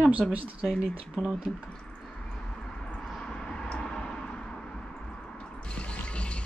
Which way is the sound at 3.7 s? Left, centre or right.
Left.